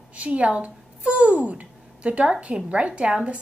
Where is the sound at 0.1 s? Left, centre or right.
Right.